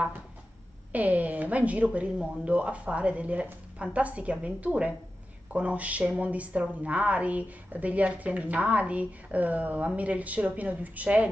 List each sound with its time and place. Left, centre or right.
0.9 s a woman's voice: right